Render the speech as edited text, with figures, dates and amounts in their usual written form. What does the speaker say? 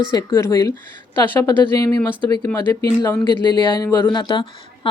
Secure होईल. तर अशा पद्धतीने मी मस्तपैकी मध्ये पिन लावून घेतलेली आहे आणि वरून आता.